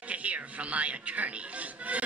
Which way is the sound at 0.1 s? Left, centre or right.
Right.